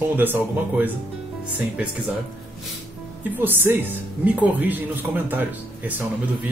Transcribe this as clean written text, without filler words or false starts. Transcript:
Essa alguma coisa, sem pesquisar. E vocês me corrigem nos comentários. Esse é o nome do vídeo.